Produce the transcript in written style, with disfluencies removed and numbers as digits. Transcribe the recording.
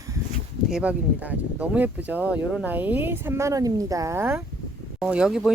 대박입니다. 아주 너무 예쁘죠? 요런 아이 3만원입니다. 여기 보이는